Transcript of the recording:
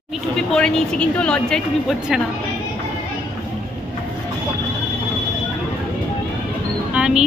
আমি টুপি পরে নিয়েছি, কিন্তু লজ্জায় টুপি পরছে না। আমি।